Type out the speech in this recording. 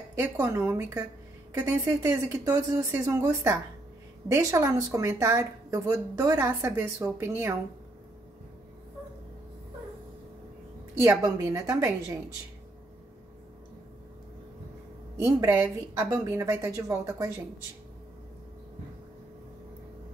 Econômica, que eu tenho certeza que todos vocês vão gostar. Deixa lá nos comentários, eu vou adorar saber a sua opinião. E a Bambina também, gente. Em breve, a Bambina vai estar de volta com a gente.